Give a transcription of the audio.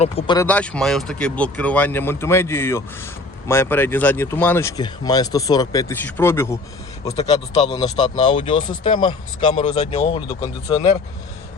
Коробку передач, має ось такий блок керування мультимедією, має передні, задні туманочки, має 145 тисяч пробігу. Ось така доставлена штатна аудіосистема з камерою заднього огляду, кондиціонер.